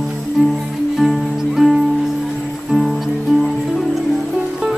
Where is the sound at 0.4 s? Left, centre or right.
Right.